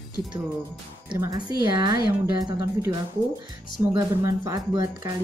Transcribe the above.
Gitu. Terima kasih ya yang udah tonton video aku. Semoga bermanfaat buat kalian.